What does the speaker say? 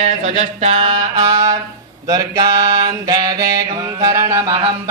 सुजुष्टा दुर्गां देवेकं शरणमहं।